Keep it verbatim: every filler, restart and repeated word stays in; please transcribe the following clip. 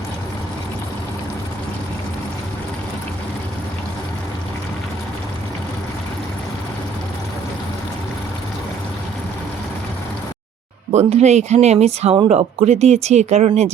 বন্ধুরা, এখানে আমি সাউন্ড অফ করে দিয়েছি এ কারণে।